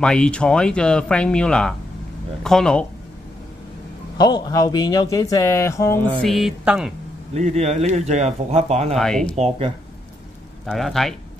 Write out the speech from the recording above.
迷彩嘅 Franck Muller Chrono。好，後邊有幾隻康師燈，呢啲啊，呢隻係復刻版啊，好薄嘅。大家睇。